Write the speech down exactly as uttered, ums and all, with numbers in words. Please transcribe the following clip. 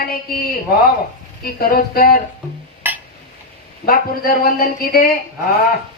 की वा वा. की करोच कर बापूर जर वंदन की दे. हा.